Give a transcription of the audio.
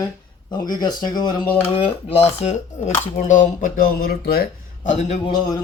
നമുക്ക് ഗസ്റ്റൊക്കെ വരുമ്പോൾ നമുക്ക് ഗ്ലാസ് വെച്ച് കൊണ്ടുപോകാൻ പറ്റാവുന്ന ഒരു ട്രേ, അതിന്റെ കൂടെ ഒരു